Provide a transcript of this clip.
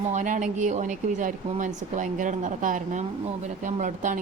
മോനാണെങ്കിൽ ഓനൊക്കെ വിചാരിക്കുമ്പോൾ മനസ്സിക്ക് ഭയങ്കര ഇടങ്ങേറാണ്. കാരണം നോമ്പിനൊക്കെ നമ്മളടുത്താണെങ്കിൽ.